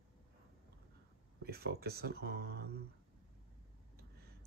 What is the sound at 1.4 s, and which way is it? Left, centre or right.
Speech, right.